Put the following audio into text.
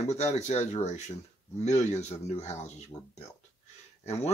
And without exaggeration, millions of new houses were built. And one